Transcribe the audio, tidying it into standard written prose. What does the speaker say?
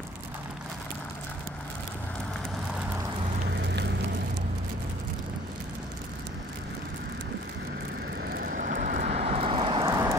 (no speech)